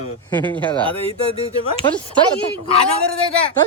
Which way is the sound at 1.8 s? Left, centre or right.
Centre.